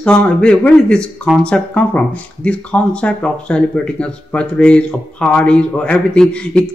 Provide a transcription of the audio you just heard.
Where did this concept come from? This concept of celebrating as birthdays or parties or everything, it